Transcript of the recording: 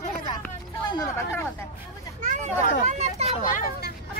가자. 성환이 누나 말 타러 간다. 나는 저번에 타고.